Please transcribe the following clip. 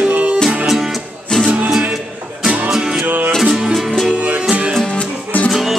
Go outside on your own, forget.